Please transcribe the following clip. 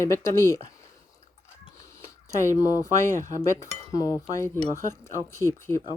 แบตเตอรี่ ใช้หม้อไฟอะค่ะ แบตหม้อไฟที่ว่าเขาเอาคีบคีบเอา